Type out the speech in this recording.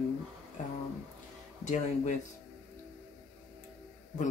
Dealing with